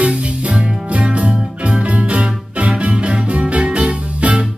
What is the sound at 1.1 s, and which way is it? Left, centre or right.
Music, right.